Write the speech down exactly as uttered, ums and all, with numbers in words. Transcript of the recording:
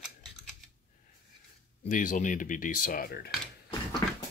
These will need to be desoldered.